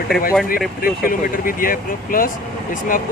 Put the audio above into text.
Trip 1, trip 2 kilometre भी दिया है, प्लस इसमें आपको।